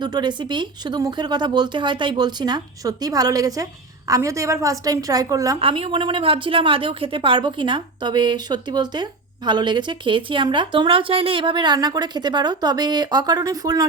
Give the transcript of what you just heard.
দুটো রেসিপি শুধু মুখের কথা বলতে হয় তাই বলছি না, সত্যিই ভালো লেগেছে। আমিও তো এবার first time try করলাম। আমিও মনে মনে ভাবছিলাম আদেও খেতে পারবো কি না, তবে সত্যি বলতে ভালো লেগেছে, খেয়েছি আমরা। তোমরাও চাইলে এভাবে রান্না করে খেতে পারো, তবে অকারণে ফুল।